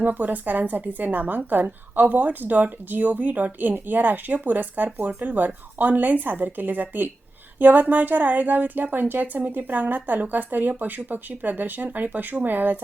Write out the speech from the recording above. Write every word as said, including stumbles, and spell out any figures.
पद्म पुरस्कारांसाठीचे नामांकन awards dot G O V dot in या राष्ट्रीय पुरस्कार पोर्टलवर ऑनलाईन सादर केले जातील. यवतमाळच्या राळेगाव इथल्या पंचायत समिती प्रांगणात तालुकास्तरीय पशुपक्षी प्रदर्शन आणि पशु मेळाव्याचं.